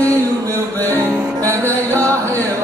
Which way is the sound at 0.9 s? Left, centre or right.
Right.